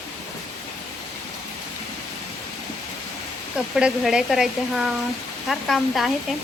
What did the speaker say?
कपडे घड्या करायचे, हा फार काम तर आहे ते.